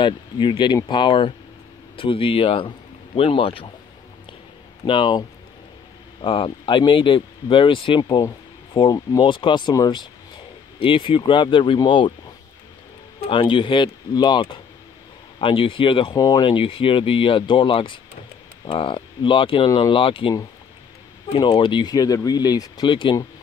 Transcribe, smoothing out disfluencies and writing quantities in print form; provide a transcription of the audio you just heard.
That you're getting power to the WiNDModule. Now, I made it very simple for most customers. If you grab the remote and you hit lock and you hear the horn and you hear the door locks locking and unlocking, you know, or you hear the relays clicking.